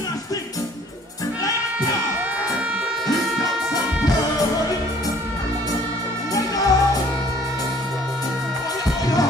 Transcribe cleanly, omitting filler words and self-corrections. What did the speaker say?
Give thanks and pray.